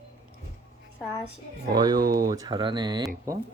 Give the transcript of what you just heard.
43. 어유, 잘하네. 이거.